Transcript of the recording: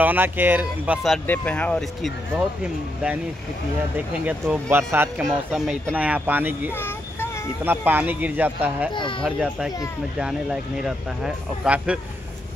रौना के बस अड्डे पे हैं और इसकी बहुत ही दयनीय स्थिति है। देखेंगे तो बरसात के मौसम में इतना यहाँ पानी गिर जाता है और भर जाता है कि इसमें जाने लायक नहीं रहता है और काफ़ी।